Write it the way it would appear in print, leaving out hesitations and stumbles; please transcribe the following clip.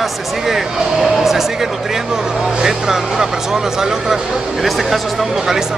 Se sigue nutriendo, entra alguna persona, sale otra. En este caso está un vocalista.